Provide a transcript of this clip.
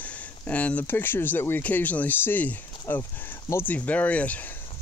And the pictures that we occasionally see of multivariate